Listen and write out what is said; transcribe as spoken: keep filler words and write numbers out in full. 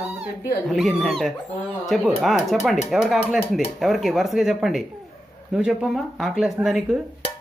అలిగిందంట. చెప్పు, చెప్పండి, ఎవరికి ఆకలేస్తుంది? ఎవరికి వరుసగా చెప్పండి. నువ్వు చెప్పమ్మా, ఆకలేస్తుందా నీకు?